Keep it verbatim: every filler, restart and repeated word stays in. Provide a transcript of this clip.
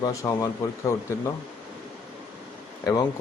বা সমমান পরীক্ষা উত্তীর্ণ এবং।